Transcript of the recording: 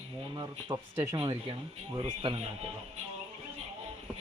Munnar top station വന്നിരിക്കുകയാണ്. വേറൊരു സ്ഥലം കാണിക്കാം.